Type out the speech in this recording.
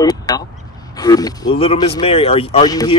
Well, Little Miss Mary, are you here?